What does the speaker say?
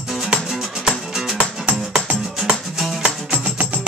(no speech)